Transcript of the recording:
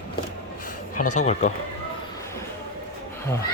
하나 사고 갈까?